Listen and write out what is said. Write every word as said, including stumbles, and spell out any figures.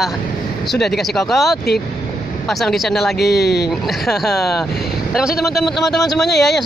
Sudah dikasih kokot, dipasang di channel lagi. Terima kasih teman-teman teman-teman semuanya ya yang